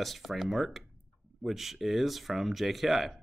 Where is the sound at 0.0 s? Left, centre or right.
Centre.